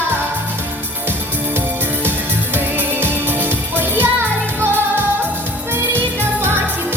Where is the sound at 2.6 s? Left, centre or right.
Right.